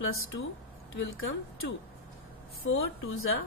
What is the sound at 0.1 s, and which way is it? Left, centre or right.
A woman's voice, left.